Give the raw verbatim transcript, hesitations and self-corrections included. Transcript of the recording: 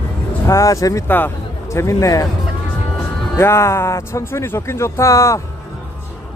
아, 재밌다. 재밌네. 야, 청춘이 좋긴 좋다.